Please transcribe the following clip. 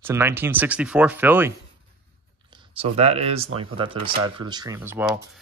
It's a 1964 Philly. So that is, let me put that to the side for the stream as well.